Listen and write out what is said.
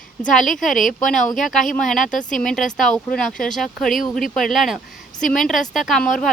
झाले खरे, पण अवघ्या काही महिन्यातच सिमेंट रस्ता उखडून अक्षरशः खडी उघडी पडल्यानं सिमेंट रस्ता कामावर.